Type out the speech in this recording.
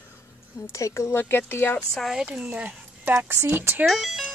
And take a look at the outside and the back seat here.